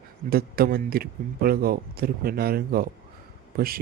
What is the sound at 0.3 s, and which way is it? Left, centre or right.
Speech, right.